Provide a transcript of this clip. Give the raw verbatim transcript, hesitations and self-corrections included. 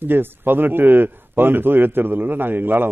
S, பதினெட்டு பதினெட்டு தொகுதி இடைத்தேர்தலில் நாங்கள் எங்களால்.